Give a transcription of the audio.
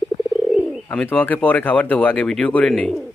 আমি তোমাকে পরে খাবার দেবো, আগে ভিডিও করে নেই।